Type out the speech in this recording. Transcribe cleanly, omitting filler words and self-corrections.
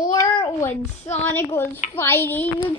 Or when Sonic was fighting.